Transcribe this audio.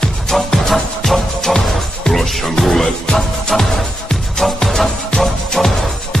Russian roulette.